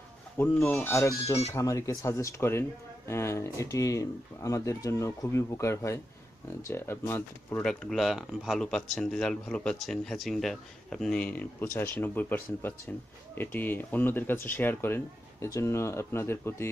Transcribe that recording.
অন্য আরেকজন খামারিকে সাজেস্ট করেন, এটি আমাদের জন্য খুবই উপকার হয় যে আপনার প্রোডাক্টগুলা ভালো পাচ্ছেন, রেজাল্ট ভালো পাচ্ছেন, হ্যাচিংটা আপনি 85-90% পাচ্ছেন, এটি অন্যদের কাছে শেয়ার করেন। এজন্য আপনাদের প্রতি।